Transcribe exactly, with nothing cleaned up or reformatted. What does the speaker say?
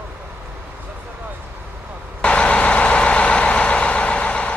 (no speech)